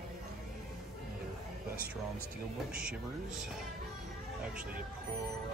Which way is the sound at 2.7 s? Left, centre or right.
Centre.